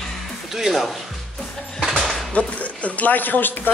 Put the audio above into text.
Wat doe je nou? Wat, dat laat je gewoon.